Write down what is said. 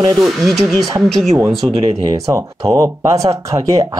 에도 2주기, 3주기 원소들에 대해서 더 빠삭하게.